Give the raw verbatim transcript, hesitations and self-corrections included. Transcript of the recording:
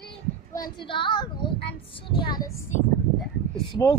We went to the Argos and Sunny had a seat up there. Small.